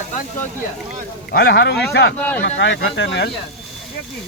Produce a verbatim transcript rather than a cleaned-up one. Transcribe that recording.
પાંચસો અગિયાર. હાલ હારું વિશાલ, એમાં કાંઈ ઘટે નહીં, હાલ.